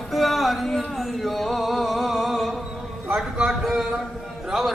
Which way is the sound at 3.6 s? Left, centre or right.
Centre.